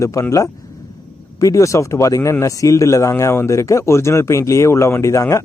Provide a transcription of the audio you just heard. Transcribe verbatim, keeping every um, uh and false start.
பண்ணல. BDO soft பார்த்தீங்கன்னா இன்னும் சீல்டில் தாங்க வந்திருக்கு. ஒரிஜினல் பெயிண்ட்லேயே உள்ள வண்டி தாங்க.